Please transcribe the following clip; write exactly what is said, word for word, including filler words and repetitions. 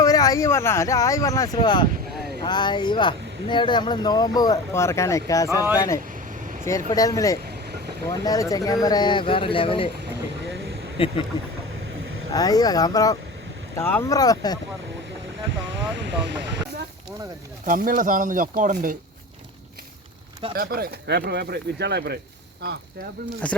ഒരു ആയി പറഞ്ഞ ഒരു ആയി പറഞ്ഞ അശ്രുവാ ആയി വാ. ഇന്ന് എവിടെ നമ്മൾ നോമ്പ് പറക്കാനേ കാസർത്താന് ചെരുപ്പടൽമില് പൊന്നാര ചെങ്ങന്മാരെ വേറെ ലെവല്. ആയി വാ, കാമ്പ്ര കാമ്പ്ര. കമ്മിയുള്ള സാധനം ഒന്നും ഒക്കെ അവിടെ ഉണ്ട്. Paper paper paper വിറ്റാള paper.